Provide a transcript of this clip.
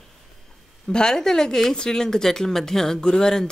భారత్ అలాగే శ్రీలంక జట్ల మధ్య గురువారం